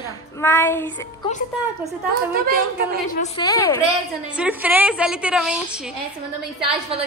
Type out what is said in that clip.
Mas como você tá? Como você tá? Faz muito tempo que eu não vejo você. Surpresa, né? Surpresa, literalmente. É, você mandou mensagem, falou.